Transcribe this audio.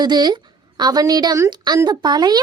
அவனிடம் அந்த பழைய